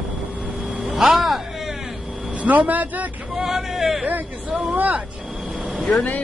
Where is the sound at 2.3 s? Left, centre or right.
Right.